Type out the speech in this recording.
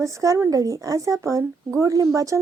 नमस्कार मंडळी, आज आपण गोड लिंबाच्या.